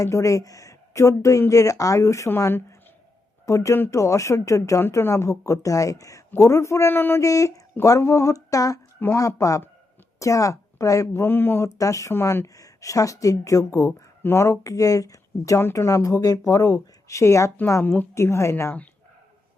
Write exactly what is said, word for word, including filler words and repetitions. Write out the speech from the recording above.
ধরে চোদ্দ ইন্দ্রের আয়ু সমান পর্যন্ত অসহ্য যন্ত্রণা ভোগ করতে হয়। গরুড় পুরাণ অনুযায়ী গর্ভহত্যা মহাপাপ, যা প্রায় ব্রহ্মহত্যার সমান শাস্তির যোগ্য। নরকের যন্ত্রণা ভোগের পরও সেই আত্মা মুক্তি হয় না।